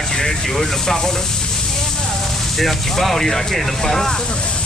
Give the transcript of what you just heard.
一个就200块咯，这样100予你来，计200咯。